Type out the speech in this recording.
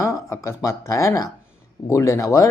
અકસ્માત થયાના ગોલ્ડન અવર.